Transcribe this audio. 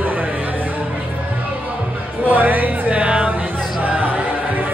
Way down inside.